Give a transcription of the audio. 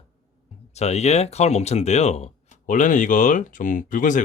자, 이게 카울 몸체인데요. 원래는 이걸 좀 붉은색.